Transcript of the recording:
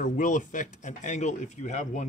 Will affect an angle if you have one.